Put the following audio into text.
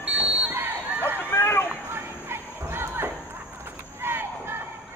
Up the middle.